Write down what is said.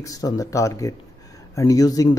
Fixed on the target and using